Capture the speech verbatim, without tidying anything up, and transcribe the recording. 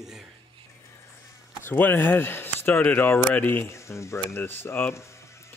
So went ahead, started already. Let me brighten this up.